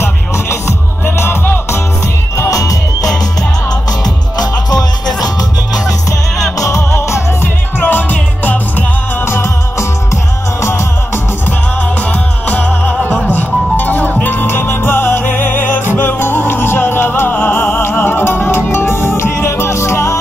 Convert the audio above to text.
A tvoje nezapomni, že si se mnou, si pro ně ta práva, práva, práva. Bomba. Pre tebe me bares me užarava.